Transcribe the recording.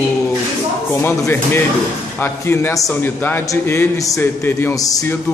Comando Vermelho aqui nessa unidade, eles teriam sido